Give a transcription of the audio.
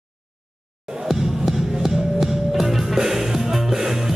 (no speech)